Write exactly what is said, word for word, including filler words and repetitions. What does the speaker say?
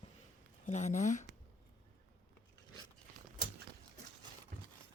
Wala na?